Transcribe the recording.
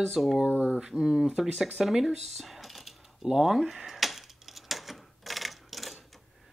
Or 36 centimeters long.